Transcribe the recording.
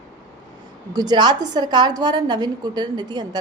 ગુજરાત સરકાર દ્વારા નવીન કુટીર નીતિ અંતર્ગત.